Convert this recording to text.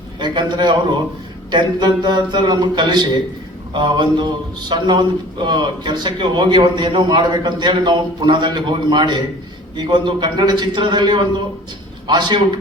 ಯಾಕಂದರೆ ಅವರು 10th ನಂತರ ನಮಗೆ ಕಲಿಸಿ ಒಂದು ಸಣ್ಣ ಒಂದು ಕೆಲಸಕ್ಕೆ ಹೋಗಿ ಒಂದು ಏನೋ ಮಾಡ್ಬೇಕಂತ ಹೇಳಿ ನಾವು ಪುಣಾದಲ್ಲಿ ಹೋಗಿ ಮಾಡಿ ಈಗ ಒಂದು ಕನ್ನಡ ಚಿತ್ರದಲ್ಲಿ ಒಂದು ಆಸೆ.